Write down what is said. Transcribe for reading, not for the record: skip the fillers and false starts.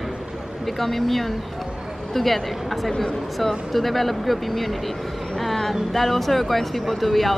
Become immune together as a group, so to develop group immunity. And that also requires people to be out.